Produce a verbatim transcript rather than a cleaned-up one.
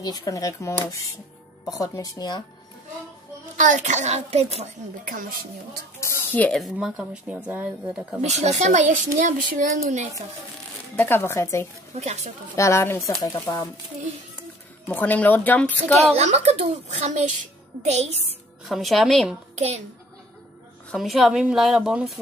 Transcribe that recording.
הרגיש כנראה כמו ש... פחות משנייה. אבל קרה הרבה דברים בכמה שניות. כן, מה כמה שניות? זה היה איזה דקה וחצי. בשבילכם היה שנייה, בשבילנו נצח. דקה וחצי. אוקיי, עכשיו תודה. יאללה, אני משחק הפעם. מוכנים לעוד jump scare? חכה, למה כתוב חמש days? חמישה ימים. כן. חמישה ימים, לילה בונוס.